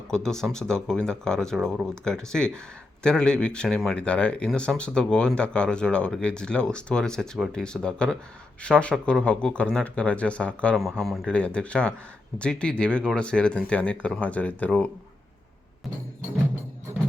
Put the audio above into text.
ಖುದ್ದು ಸಂಸದ ಗೋವಿಂದ ಕಾರಜೋಳ ಅವರು ಉದ್ಘಾಟಿಸಿ ತೆರಳಿ ವೀಕ್ಷಣೆ ಮಾಡಿದ್ದಾರೆ. ಇನ್ನು ಸಂಸದ ಗೋವಿಂದ ಕಾರಜೋಳ ಅವರಿಗೆ ಜಿಲ್ಲಾ ಉಸ್ತುವಾರಿ ಸಚಿವ ಡಿ ಸುಧಾಕರ್, ಶಾಸಕರು ಹಾಗೂ ಕರ್ನಾಟಕ ರಾಜ್ಯ ಸಹಕಾರ ಮಹಾಮಂಡಳಿ ಅಧ್ಯಕ್ಷ ಜಿಟಿ ದೇವೇಗೌಡ ಸೇರಿದಂತೆ ಅನೇಕರು ಹಾಜರಿದ್ದರು.